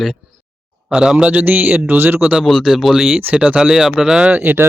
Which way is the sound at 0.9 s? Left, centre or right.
Centre.